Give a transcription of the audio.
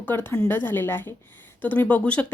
Cooker थंड झालेला आहे. तर तुम्ही बघू शकता.